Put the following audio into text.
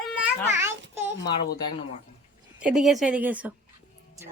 মারবো তো এক নম্বর। এদিকে এসো, এদিকে এসো।